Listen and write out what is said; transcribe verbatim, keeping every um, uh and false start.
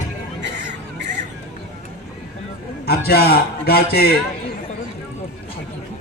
आमच्या गावचे.